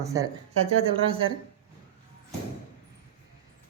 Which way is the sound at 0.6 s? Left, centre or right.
Right.